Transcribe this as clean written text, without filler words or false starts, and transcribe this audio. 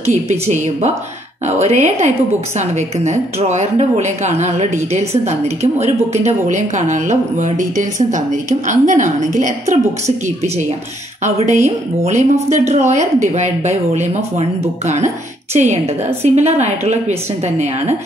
Keep ചെയ്യുമ്പോൾ ഒരേ type books ആണ് വെക്കുന്നത്. ഡ്രോയറിന്റെ വോളിയം കാണാനുള്ള ഡീറ്റെയിൽസും തന്നിരിക്കും, ഒരു ബുക്കിന്റെ വോളിയം കാണാനുള്ള ഡീറ്റെയിൽസും തന്നിരിക്കും. അങ്ങനാണെങ്കിൽ എത്ര ബുക്സ് കീപ്പ് ചെയ്യാം? അവിടെയും volume of the drawer divide by volume of one ബുക്കാണ് ചെയ്യേണ്ടത്. സിമിലർ ആയിട്ടുള്ള ക്വസ്റ്റ്യൻ തന്നെയാണ്.